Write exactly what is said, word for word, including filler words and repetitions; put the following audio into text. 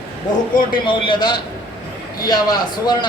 ಬಹುಕೋಟಿ ಮೌಲ್ಯದ ಈ ಯಾವ ಸುವರ್ಣ.